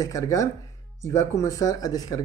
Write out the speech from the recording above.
Descargar y va a comenzar a descargar.